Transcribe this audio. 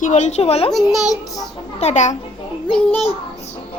কি বলছো বলো? Good night. Tata. Good night.